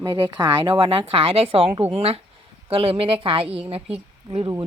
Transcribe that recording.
ไม่ได้ขายเนาะวันนั้นขายได้2 ถุงนะ ก็เลยไม่ได้ขายอีกนะพริกฤดู